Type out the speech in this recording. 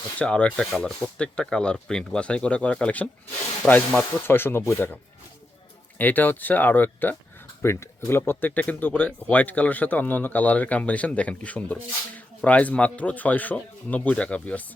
হচ্ছে আরও একটা কালার, প্রত্যেকটা কালার প্রিন্ট বাছাই করে করা কালেকশন, প্রাইস মাত্র 690 টাকা। এটা হচ্ছে আরও একটা প্রিন্ট, এগুলো প্রত্যেকটা কিন্তু উপরে হোয়াইট কালারের সাথে অন্য অন্য কালারের কম্বিনেশন, দেখেন কি সুন্দর। প্রাইস মাত্র 690 টাকা ভিউয়ার্স।